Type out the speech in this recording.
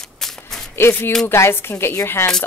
If you guys can get your hands